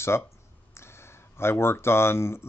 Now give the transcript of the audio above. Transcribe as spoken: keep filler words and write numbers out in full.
Up. I worked on.